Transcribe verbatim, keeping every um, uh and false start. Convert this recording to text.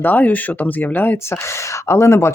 Що там з'являється, але не бачу.